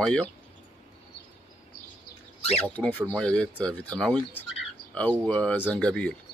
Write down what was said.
مية، واحط لهم في المية ديت فيتاماونت أو زنجبيل.